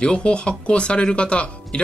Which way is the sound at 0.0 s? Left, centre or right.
Left.